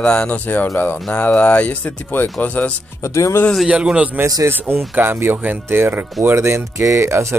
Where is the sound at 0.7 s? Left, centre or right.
Left.